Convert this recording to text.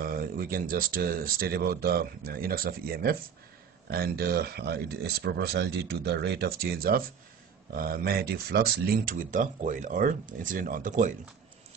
We can just state about the induction of EMF, and it is proportionality to the rate of change of magnetic flux linked with the coil or incident on the coil.